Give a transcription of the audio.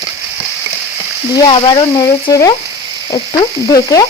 দিয়ে আবারও নেড়ে চেড়ে একটু ঢেকে।